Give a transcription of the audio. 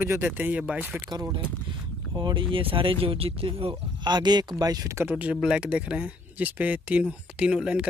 जो देते हैं ये 22 फीट का रोड है। और ये सारे जो जितने आगे एक 22 फीट का रोड जो ब्लैक देख रहे हैं, जिसपे तीनों लाइन का।